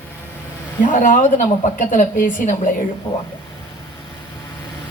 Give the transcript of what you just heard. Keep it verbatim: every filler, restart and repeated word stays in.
யாராவது நம்ம பக்கத்தில் பேசி நம்மளை எழுப்புவாங்க.